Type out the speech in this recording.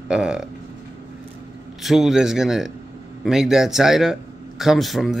tool that's gonna make that tighter comes from